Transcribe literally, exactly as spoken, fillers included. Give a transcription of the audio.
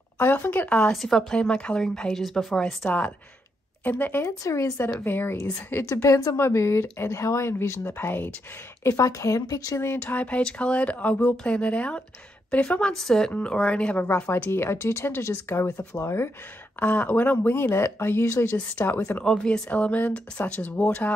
I often get asked if I plan my colouring pages before I start, and the answer is that it varies. It depends on my mood and how I envision the page. If I can picture the entire page coloured, I will plan it out. But if I'm uncertain or I only have a rough idea, I do tend to just go with the flow. Uh, when I'm winging it, I usually just start with an obvious element such as water.